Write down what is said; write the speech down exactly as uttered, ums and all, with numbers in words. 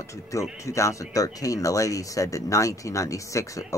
two thousand thirteen. The lady said that nineteen ninety-six.